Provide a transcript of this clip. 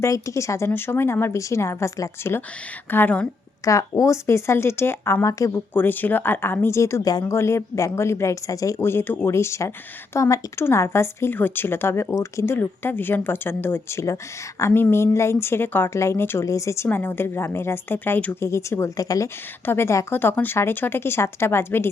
ব্রাইডটিকে সাজানোর সময় না আমার বেশি নার্ভাস লাগছিল, কারণ ও স্পেশাল ডেটে আমাকে বুক করেছিল, আর আমি যেহেতু বেঙ্গলি ব্রাইড সাজাই, ও যেহেতু ওড়িশার, তো আমার একটু নার্ভাস ফিল হচ্ছিলো। তবে ওর কিন্তু লুকটা ভীষণ পছন্দ হচ্ছিলো। আমি মেন লাইন ছেড়ে কট লাইনে চলে এসেছি, মানে ওদের গ্রামের রাস্তায় প্রায় ঢুকে গেছি বলতে গেলে। তবে দেখো তখন 6:30 কি 7টা বাজবে।